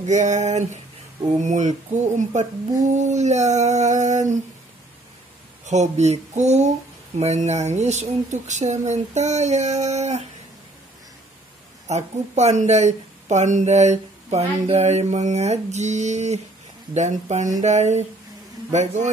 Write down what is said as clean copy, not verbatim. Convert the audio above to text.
Umurku 4 bulan. Hobiku menangis untuk sementara. Aku pandai, pandai, pandai mengaji dan pandai bergoyang.